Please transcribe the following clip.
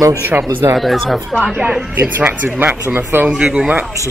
Most travellers nowadays have interactive maps on their phone, Google Maps.